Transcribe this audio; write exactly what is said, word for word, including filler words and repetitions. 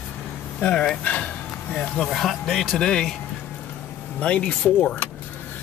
All right, yeah, another hot day today, ninety-four.